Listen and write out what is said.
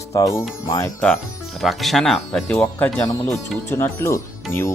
మా యొక్క రక్షణ ప్రతి ఒక్క జనములు చూచునట్లు నీవు.